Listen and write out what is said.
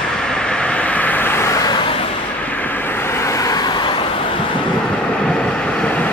(no speech)